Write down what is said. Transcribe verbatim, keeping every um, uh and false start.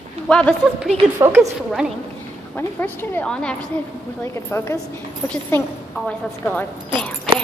Wow, this has pretty good focus for running. When I first turned it on, I actually had really good focus, which is thing always has to go like bam, bam.